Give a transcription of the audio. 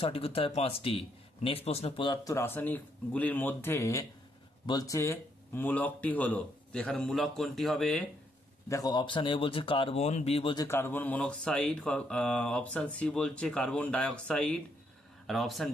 সঠিক উত্তর হবে 5টি। নেক্সট প্রশ্ন, প্রদত্ত রাসায়নিকগুলির মধ্যে বলছে মূলকটি হলো, তো এখানে মূলক কোনটি হবে? দেখো অপশান এ বলছে কার্বন, বি বলছে carbon monoxide, option C বলছে কার্বন ডাইঅক্সাইড, আর অপশান